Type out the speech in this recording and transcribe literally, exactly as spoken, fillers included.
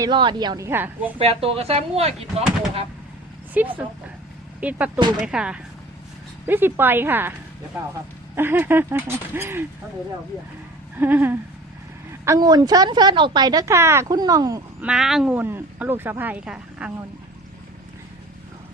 ล่อเดียวนี่ค่ะ วงแปดตัวก็ซ้ำงัวกินสองตัวครับ สิบปิดประตูไปค่ะหรือสิปล่อยค่ะ เดี๋ยวเปล่าครับ ทั้งหมดแล้วพี่ องุ่นเชิญเชิญออกไปเด้อค่ะ คุณน้องม้าองุ่นลูกสะใภ้ค่ะองุ่น